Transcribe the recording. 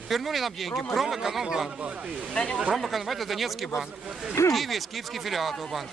Вернули нам деньги. Промэкономбанк. Промэкономбанк – это Донецкий банк. В Киеве есть киевский филиал этого банка.